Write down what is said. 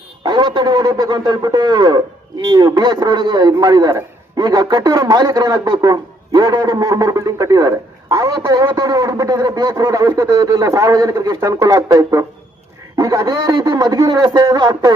50 ಅಡಿ ಹೊಡಿಬೇಕು ಅಂತ ಹೇಳ್ಬಿಟ್ಟು ಈ BH ರೋಡ್ಗೆ ಇದು ಮಾಡಿದ್ದಾರೆ. ಈಗ ಕಟ್ಟಿರೋ ಮಾಲೀಕರು ಏನಾಗ್ಬೇಕು? ಎರಡು ಎರಡು ಮೂರ್ ಮೂರು ಬಿಲ್ಡಿಂಗ್ ಕಟ್ಟಿದ್ದಾರೆ. ಆವತ್ತು 50 ಅಡಿ ಹೊಡೆದ್ಬಿಟ್ಟಿದ್ರೆ BH road ಅವಶ್ಯಕತೆ ಇರಲಿಲ್ಲ, ಸಾರ್ವಜನಿಕರಿಗೆ ಎಷ್ಟು ಅನುಕೂಲ ಆಗ್ತಾ ಇತ್ತು. ಈಗ ಅದೇ ರೀತಿ ಮಧುಗಿರಿ ರಸ್ತೆ ಆಗ್ತಾ.